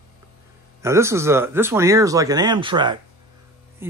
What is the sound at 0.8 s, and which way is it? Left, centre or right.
Speech, centre.